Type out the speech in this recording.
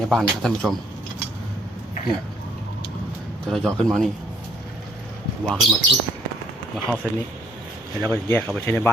ในบ้านนะครับท่านผู้ชม เนี่ย จะเราหยอดขึ้นมานี่ วางขึ้นมาปุ๊บ มาเข้าเซตนี้ แล้วก็แยกเอาไปใช้ในบ้าน